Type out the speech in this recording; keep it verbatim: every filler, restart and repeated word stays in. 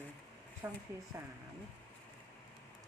ช่องที่สาม